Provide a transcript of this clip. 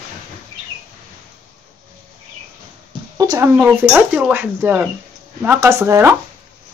وتعمروا فيها، ديروا واحد معلقه صغيرة.